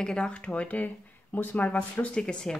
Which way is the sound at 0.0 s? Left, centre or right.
Centre.